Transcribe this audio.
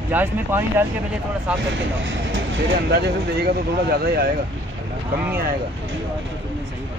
या इसमें पानी डाल के पहले थोड़ा साफ करके लाओ। तेरे अंदाजे से देगा तो थोड़ा ज़्यादा ही आएगा, कम नहीं आएगा। ये बात तो तुमने सही।